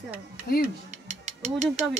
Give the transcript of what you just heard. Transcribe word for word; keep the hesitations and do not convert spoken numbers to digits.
Hayubi. Ubu kabi.